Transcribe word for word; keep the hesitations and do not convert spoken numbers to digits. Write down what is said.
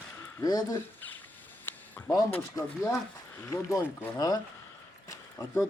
Видиш? Мамочка б'є за доньку, га? А то.